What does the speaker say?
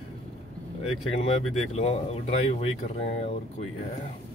एक सेकंड मैं भी देख लूँगा, ड्राइव वही कर रहे हैं और कोई है।